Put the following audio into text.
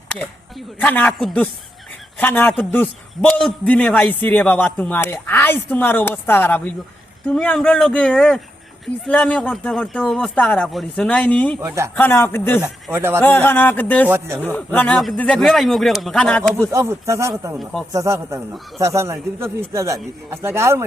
খানা কুদ্দুস, খানা কুদ্দুস, বউত দিনে পাইছি রে বাবা তুমারে। আইজ তুমার অবস্থা খারাপ অইবো। তুমি আমরার লগে ফিসলামি করতে করতে অবস্থা খারাপ করিছো, নায় নি? ওটা। খানা কুদ্দুস। ওটা বাদ ও, খানা কুদ্দুস। খানা কুদ্দুস, একবারে ভাই, মগরে কইমু, খানা কুদ্দুস। অফুত, অফুত, চাচার কথা হুনো, চাচার কথা হুনো। চাচা নাই, তুমি তো ফিসলা জানি। আস্তা গাঁওর।